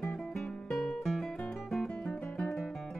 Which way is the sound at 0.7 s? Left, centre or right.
Centre.